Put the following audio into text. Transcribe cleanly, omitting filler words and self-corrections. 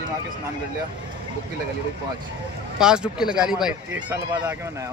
आके स्नान कर लिया, डुबकी लगा ली भाई 5 डुबकी लगा ली भाई। एक साल बाद आके मैं नहाया।